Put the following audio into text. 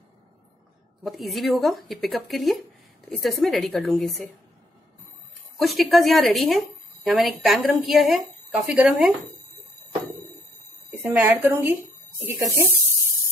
बहुत इजी भी होगा ये पिकअप के लिए। तो इस तरह से मैं रेडी कर लूंगी इसे। कुछ टिक्कास यहाँ रेडी है। यहाँ मैंने एक पैन गरम किया है, काफी गरम है। इसे मैं ऐड करूंगी एक एक करके।